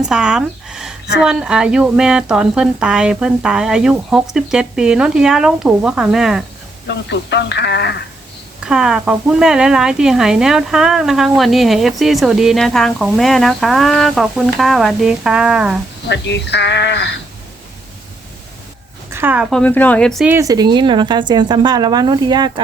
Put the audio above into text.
3ส่วนอายุแม่ตอนเพิ่นตายเพิ่นตายอายุ 67 ปีนนทิยาลงถูกบ่ค่ะแม่ ลงถูกต้องค่ะ ค่ะ ขอบคุณแม่หลาย ๆ ที่ให้แนวทางนะคะงวันนี้ให้ FC สวัสดีแนวทางของแม่นะคะ ขอบคุณค่ะสวัสดีค่ะ สวัสดีค่ะ ค่ะพอมีพี่น้อง FC สิได้ยินแล้วนะคะ เสียงสัมภาษณ์ระหว่างนนทิยากับ